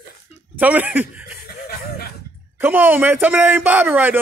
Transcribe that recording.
Tell me. Come on, man. Tell me that ain't Bobby right there.